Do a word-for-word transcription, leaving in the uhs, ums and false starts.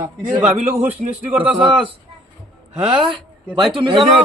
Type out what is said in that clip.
তুই ভাবি লোক হোস্ট নষ্টি করতাছস। হ্যাঁ ভাই, তুমি জানো।